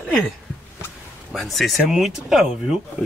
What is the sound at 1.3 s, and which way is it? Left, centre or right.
Speech, centre.